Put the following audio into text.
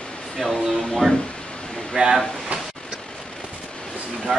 Fill a little more. I'm gonna grab some dark.